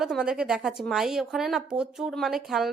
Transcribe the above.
তোমাদেরকে দেখাচ্ছি। মাই ওখানে না প্রচুর মানে খেলনা।